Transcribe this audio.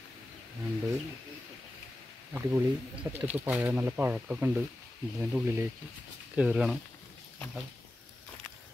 ഉണ്ട്. അടിപൊളി സെറ്റപ്പ്, പഴയ നല്ല പഴക്കമൊക്കെ ഉണ്ട്. ഇതിന്റെ ഉള്ളിലേക്ക് കയറുകയാണ്.